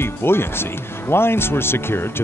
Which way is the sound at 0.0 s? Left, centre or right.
Left.